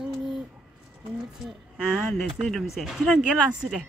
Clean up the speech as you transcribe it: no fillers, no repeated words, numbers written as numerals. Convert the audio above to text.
རིན་པོ་ཆེ། ལེགས་མཚན་རིན་པོ་ཆེ། ཁྱེད་རང་རྒན་ལགས་སུ་རེད།